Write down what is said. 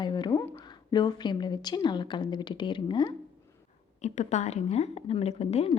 வரும். லோ ஃப்ளேமில் வச்சு நல்லா கலந்து விட்டுட்டே இருங்க. இப்போ பாருங்கள், நம்மளுக்கு வந்து